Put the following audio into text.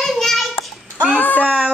Peace out.